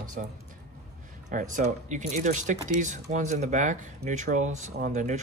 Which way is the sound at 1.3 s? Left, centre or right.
Right.